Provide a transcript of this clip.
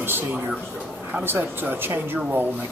Senior. How does that change your role next